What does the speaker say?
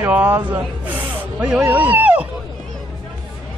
Olha, olha, olha.